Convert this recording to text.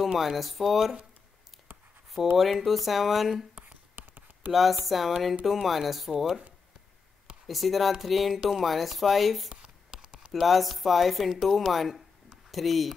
-4, 4 into 7 plus 7 into -4। इसी तरह 3 into -5 plus 5 into 3।